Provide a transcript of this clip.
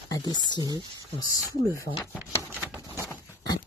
À dessiner en soulevant un